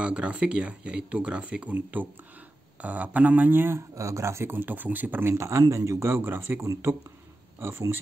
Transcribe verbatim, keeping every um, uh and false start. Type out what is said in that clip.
Grafik ya, yaitu grafik untuk uh, apa namanya uh, grafik untuk fungsi permintaan dan juga grafik untuk uh, fungsi.